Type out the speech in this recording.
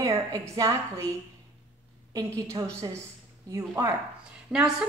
Exactly in ketosis you are. Now, some